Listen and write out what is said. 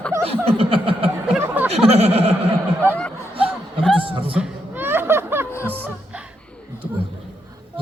아버지 잘 웃어? 알았어. 또 뭐야?